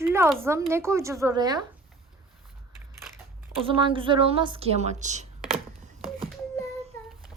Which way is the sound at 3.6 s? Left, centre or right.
Centre.